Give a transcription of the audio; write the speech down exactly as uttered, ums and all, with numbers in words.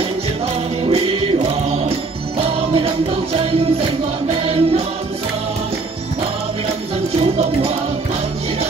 Chiến thắng huy hoàng, ba mươi năm đấu tranh giành toàn vẹn non sông, ba mươi năm dân chủ cộng hòa.